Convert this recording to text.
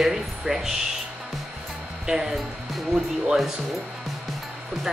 Very fresh and woody also. Kung